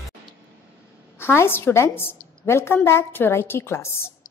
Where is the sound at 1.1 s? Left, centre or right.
Left.